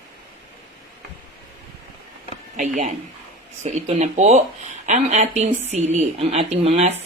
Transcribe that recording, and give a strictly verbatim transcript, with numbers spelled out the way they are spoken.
Ayan. So, ito na po ang ating sili, ang ating mga